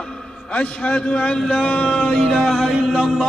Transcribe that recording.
Eşhedü en la ilahe illallah.